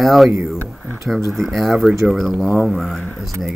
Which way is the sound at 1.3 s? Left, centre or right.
Centre.